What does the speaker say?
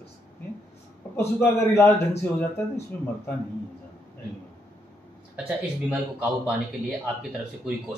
सकते हैं। और पशु का अगर इलाज ढंग से हो जाता है तो इसमें मरता नहीं है ज़्यादा एनिमल। अच्छा, इस बीमारी को काबू पाने के लिए आपकी तरफ से पूरी कोशिश।